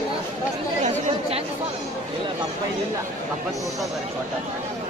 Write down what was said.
ಇಲ್ಲ, 75 ಇಲ್ಲ, 70 ಕೊಡ್ತಾ.